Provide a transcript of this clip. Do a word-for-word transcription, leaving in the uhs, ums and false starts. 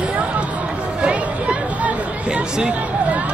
Can you see?